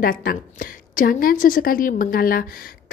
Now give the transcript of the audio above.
Datang. Jangan sesekali mengalah.